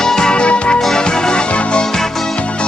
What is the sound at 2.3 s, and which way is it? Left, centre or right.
Music, left.